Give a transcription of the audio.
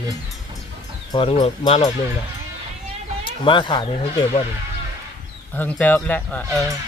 พอตำรวจมารอบหนึ่งแล้ว มาถ่านี่เพิ่งเจอบ่นี่ เฮิงเติบแล้วว่า